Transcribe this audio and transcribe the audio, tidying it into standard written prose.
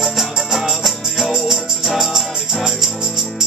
Down south on the old Pacific Highway.